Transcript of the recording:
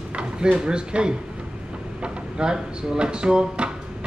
Flavour is key. Right, so like so.